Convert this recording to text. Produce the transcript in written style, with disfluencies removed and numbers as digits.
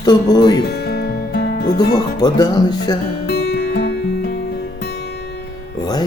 Тобою вдвох подалися. В.